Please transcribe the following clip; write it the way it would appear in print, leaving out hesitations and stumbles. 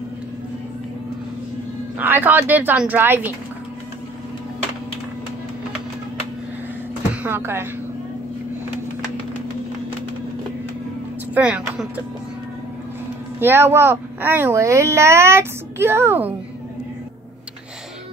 I call dibs on driving. Okay. It's very uncomfortable. Yeah, well, anyway, let's go.